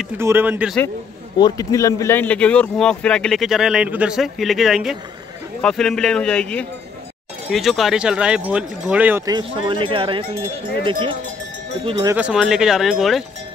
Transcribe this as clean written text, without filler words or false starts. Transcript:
कितनी दूर है मंदिर से और कितनी लंबी लाइन लगी हुई है, और घुमा फिरा के लेके जा रहे हैं लाइन को, उधर से ये लेके जाएंगे, काफ़ी लंबी लाइन हो जाएगी। ये जो कार्य चल रहा है, घोड़े होते हैं सामान लेके आ रहे हैं कंस्ट्रक्शन में। देखिए ये कुछ लोहे का सामान लेके जा रहे हैं घोड़े।